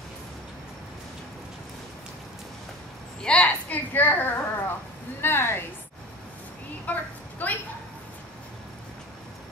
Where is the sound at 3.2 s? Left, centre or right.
Centre.